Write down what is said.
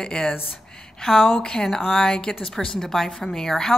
Is how can I get this person to buy from me, or how